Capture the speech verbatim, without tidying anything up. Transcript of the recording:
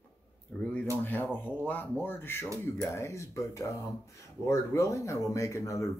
I really don't have a whole lot more to show you guys, but um, Lord willing, I will make another